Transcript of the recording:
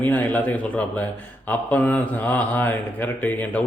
மீனா எல்லாத்தையும் சொல்கிறாப்புல. அப்போ தான் ஆஹா எனக்கு கரெக்டு, என் டவுட்.